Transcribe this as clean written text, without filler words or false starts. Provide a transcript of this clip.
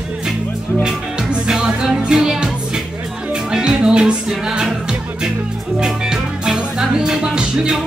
Золотой телец покинул стенар. Он оставил башню.